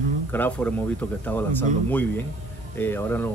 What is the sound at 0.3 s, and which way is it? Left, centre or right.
Speech, centre.